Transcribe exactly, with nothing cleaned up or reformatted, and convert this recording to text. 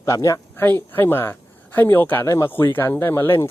แบบเนี้ยให้ให้มาให้มีโอกาสได้มาคุยกันได้มาเล่น